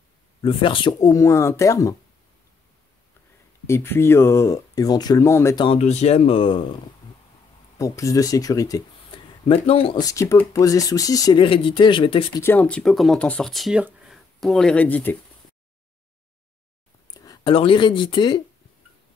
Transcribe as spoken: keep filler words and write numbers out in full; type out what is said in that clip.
Le faire sur au moins un terme, et puis euh, éventuellement en mettre un deuxième euh, pour plus de sécurité. Maintenant, ce qui peut poser souci, c'est l'hérédité. Je vais t'expliquer un petit peu comment t'en sortir pour l'hérédité. Alors l'hérédité,